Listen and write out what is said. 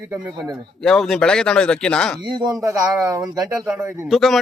ಕಮ್ಮಿ ಬಂದಿದೆ. ಯಾವಾಗ ನೀವು ಬೆಳಗ್ಗೆ ತಗೊಂಡೋಗಿದ್ದು ಅಕ್ಕಿನ? ಈಗ ಒಂದ್ ಗಂಟೆಲಿ ತಗೊಂಡೋಗಿದ್ದೀನಿ. ತೂಕ.